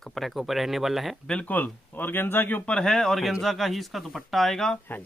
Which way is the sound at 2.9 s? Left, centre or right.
Centre.